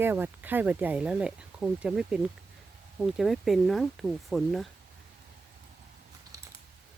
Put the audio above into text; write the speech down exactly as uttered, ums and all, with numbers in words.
ก้หวัดไข้หวัดใหญ่แล้วแหละ คงจะไม่เป็น คงจะไม่เป็นมั้งถูกฝนเนาะ